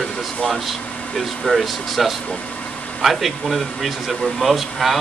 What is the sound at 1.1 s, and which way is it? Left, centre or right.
Speech, centre.